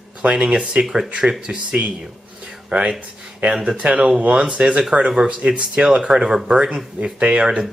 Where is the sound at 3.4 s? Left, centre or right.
Right.